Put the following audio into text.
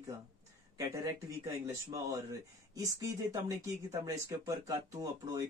का, कैटरेक्ट भी का इंग्लिश में। और इसकी जे तमने की कि तमने इसके ऊपर कातू अपनो एक।